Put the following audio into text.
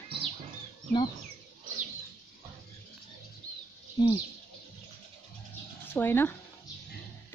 เนาะ นี่ สวยเนาะ